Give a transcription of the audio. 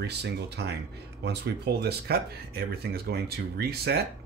Every single time. Once we pull this cup, everything is going to reset.